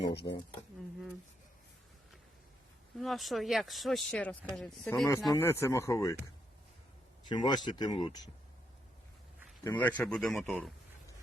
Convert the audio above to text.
Нож, да. Ну а що, як, що ще розкажи? Саме основне — це маховик. Чим важче, тим лучше. Тим легше буде мотору.